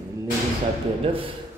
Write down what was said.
Lénisateur def.